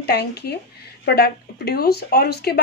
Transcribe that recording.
Tank किए product produce और उसके बाद।